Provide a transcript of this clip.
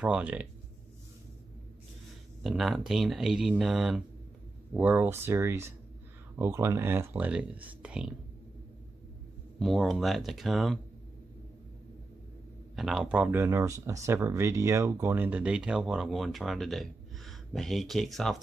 Project. The 1989 World Series Oakland Athletics team. More on that to come. And I'll probably do a separate video going into detail what I'm going to try to do. But he kicks off.